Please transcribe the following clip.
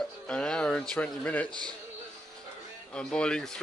An hour and 20 minutes. I'm boiling